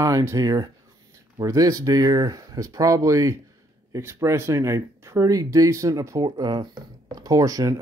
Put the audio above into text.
Here, where this deer is probably expressing a pretty decent portion.